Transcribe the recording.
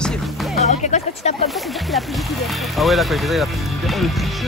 Ah, ok, quand tu tapes comme ça, c'est dire qu'il a plus du tout. Ah ouais, là, quand il fait ça, il a plus du. Oh, le tricheur.